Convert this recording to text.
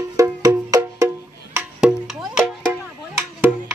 (no speech)